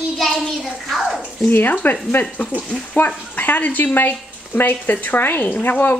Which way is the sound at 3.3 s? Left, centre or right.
Left.